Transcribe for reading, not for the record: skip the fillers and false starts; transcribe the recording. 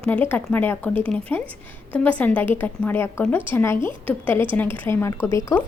ನಲ್ಲಿ ಕಟ್ ಮಾಡಿ ಹಾಕ್ಕೊಂಡಿದ್ದೀನಿ ಫ್ರೆಂಡ್ಸ್. ತುಂಬ ಸಣ್ಣದಾಗಿ ಕಟ್ ಮಾಡಿ ಹಾಕ್ಕೊಂಡು ಚೆನ್ನಾಗಿ ತುಪ್ಪದಲ್ಲೇ ಚೆನ್ನಾಗಿ ಫ್ರೈ ಮಾಡ್ಕೋಬೇಕು.